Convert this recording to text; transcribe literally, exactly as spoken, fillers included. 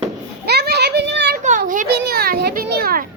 Happy new year কও, happy new year, happy new year.